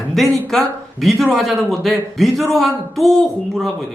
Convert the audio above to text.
안 되니까 미드로 하자는 건데 미드로 한 또 공부를 하고 있는.